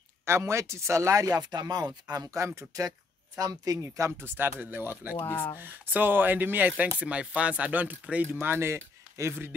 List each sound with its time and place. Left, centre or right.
0.2 s speech: right
4.4 s speech: right